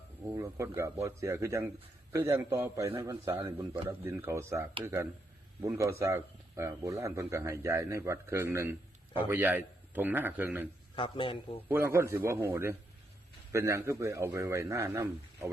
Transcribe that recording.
ผู้ลางคนก็บ่เชื่อ คือจั่งต่อไปในพรรษานี่บุญประดับดินข้าวสากคือกัน บุญข้าวสาก โบราณเพิ่นก็ให้ยายในวัดเคิ่งหนึ่ง เอาไปยายท่งนาเคิ่งหนึ่ง ครับ แม่นปู่ ผู้ลางคนสิบ่ฮู้เด้ เป็นหยังคือไปเอาไปไว้นานำ เอาไ